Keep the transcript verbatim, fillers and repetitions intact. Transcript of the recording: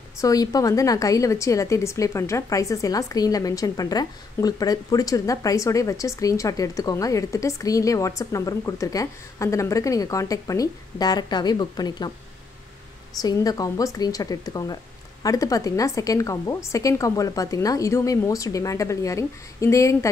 So இப்போ வந்து நான் கையில் வச்சு எல்லாத்தையும் டிஸ்பிளே பண்ணுறேன். ப்ரைஸஸ் எல்லாம் ஸ்க்ரீனில் மென்ஷன் பண்ணுறேன். உங்களுக்கு பிடிச்சிருந்தா ப்ரைஸோடய வச்சு ஸ்க்ரீன்ஷாட் எடுத்துக்கோங்க. எடுத்துகிட்டு ஸ்க்ரீன்லேயே வாட்ஸ்அப் நம்பரும் கொடுத்துருக்கேன். அந்த நம்பருக்கு நீங்கள் காண்டாக்ட் பண்ணி டேரெக்டாகவே புக் பண்ணிக்கலாம். ஸோ இந்த காம்போ ஸ்க்ரீன்ஷாட் எடுத்துக்கோங்க. அடுத்து பார்த்தீங்கன்னா second combo. Second காம்போவில் பார்த்தீங்கன்னா இதுவுமே most demandable earring. இந்த இயரிங்.